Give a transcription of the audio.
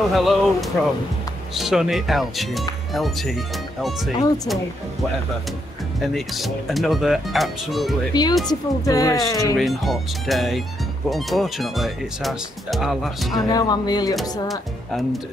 Hello from sunny Elche, LT, LT, whatever. And it's another absolutely beautiful day, blistering hot day. But unfortunately, it's our last day. I know, I'm really upset. And